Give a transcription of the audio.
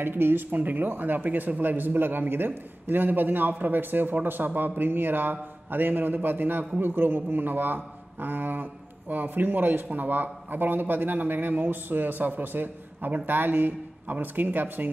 அடிக்கடி யூஸ் பண்ணுறீங்களோ அந்த அப்ளிகேஷன் ஃபுல்லாக விசிபிளாக காமிக்குது. இதில் வந்து பார்த்தீங்கன்னா ஆஃப்டர் எஃபெக்ட்ஸு, ஃபோட்டோஷாப்பா, ப்ரீமியரா, அதே மாதிரி வந்து பார்த்தீங்கன்னா Google Chrome open பண்ணவா, ஃபிலிமோரா யூஸ் பண்ணவா, அப்புறம் வந்து பார்த்தீங்கன்னா நம்ம ஏற்கனவே மவுஸ் சாஃப்ட்வேர்ஸு, அப்புறம் டேலி, அப்புறம் ஸ்க்ரீன் கேப்சரிங்.